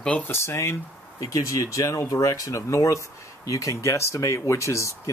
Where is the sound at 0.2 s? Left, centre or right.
Left.